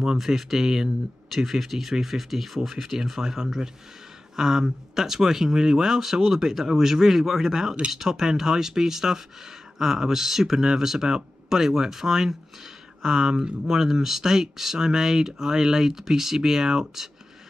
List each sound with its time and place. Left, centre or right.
0.2 s speech: centre